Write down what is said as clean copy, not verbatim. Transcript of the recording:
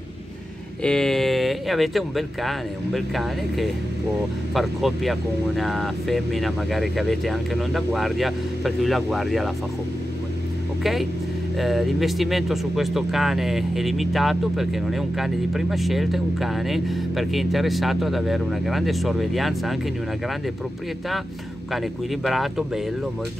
E avete un bel cane che può far coppia con una femmina magari che avete anche non da guardia, perché lui la guardia la fa comunque. Ok? L'investimento su questo cane è limitato perché non è un cane di prima scelta, è un cane perché è interessato ad avere una grande sorveglianza anche di una grande proprietà, un cane equilibrato, bello, molto.